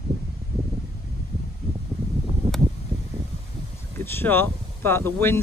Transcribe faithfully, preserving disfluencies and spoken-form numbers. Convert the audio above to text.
It's a good shot, but the wind.